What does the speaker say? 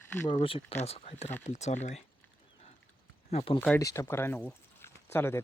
बघू शकता, असं काहीतरी आपलं चालू आहे. आपण काय डिस्टर्ब करायला नको, चालू द्या.